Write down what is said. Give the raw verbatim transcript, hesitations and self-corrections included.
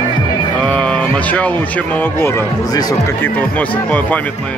э, началу учебного года. Здесь вот какие-то вот носят памятные.